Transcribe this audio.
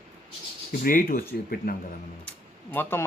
ఇప్పుడు 8 వచ్చి పెట్టినాం కదా మనం. మొత్తం.